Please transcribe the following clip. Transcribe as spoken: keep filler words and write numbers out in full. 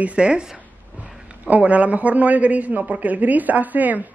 Grises. O bueno, a lo mejor no el gris, no, porque el gris hace.